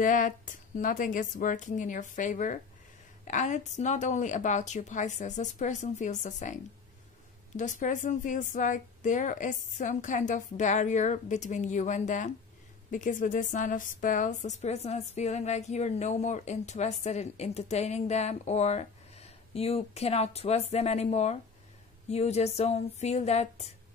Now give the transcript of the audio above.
That nothing is working in your favor. And it's not only about you, Pisces. This person feels the same. This person feels like there is some kind of barrier between you and them. Because with this Nine of Spells, this person is feeling like you're no more interested in entertaining them, or you cannot trust them anymore. You just don't feel that.